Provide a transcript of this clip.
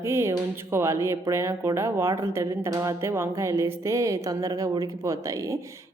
ఉంచుకోవాలి. ఎప్పుడైనా కూడా వాటర్ తడిన తర్వాతే వంకాయలు వేస్తే తొందరగా ఉడికిపోతాయి.